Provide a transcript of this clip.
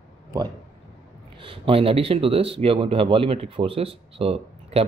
Y. Now in addition to this, we are going to have volumetric forces. So